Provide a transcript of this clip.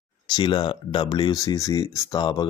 ചില WCC സ്ഥാപക.